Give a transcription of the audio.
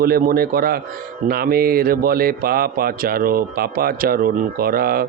বলে মনে করা, নামের বলে পাপাচরণ করা।